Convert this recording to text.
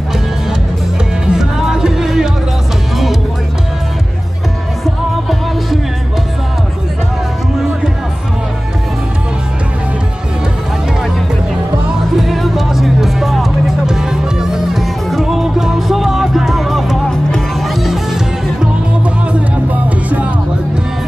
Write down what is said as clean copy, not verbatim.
За ее красоту, за большие глаза, за золотую косу. По три ночи не спал, кругом шла голова, но в ответ получал одни.